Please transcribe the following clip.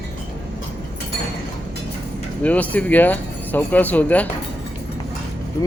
व्यवस्थित घ्या, सावकाश होऊ द्या. तुम्ही.